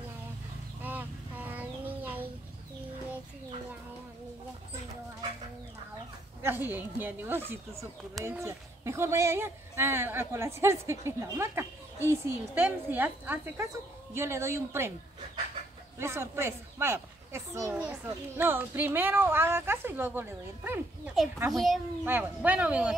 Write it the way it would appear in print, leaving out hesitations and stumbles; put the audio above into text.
A la niña y Ay, ya ni tus ocurrencias. Mejor vaya allá a colaciarse en la hamaca. Y si usted se hace caso, yo le doy un premio. Es sorpresa. Vaya, pues. Eso, eso. No, primero haga caso y luego le doy el premio. No. Ah, bueno. Vaya, bueno. Bueno, amigos.